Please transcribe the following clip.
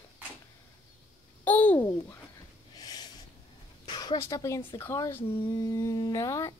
Oh! Pressed up against the cars, not.